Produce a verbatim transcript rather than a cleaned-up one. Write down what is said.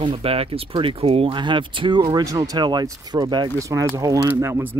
On the back, it's pretty cool. I have two original taillights to throw back. This one has a hole in it and that one's